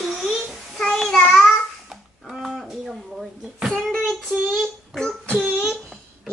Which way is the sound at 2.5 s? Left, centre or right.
Centre.